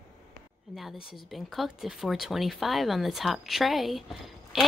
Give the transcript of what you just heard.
And now this has been cooked at 425 on the top tray.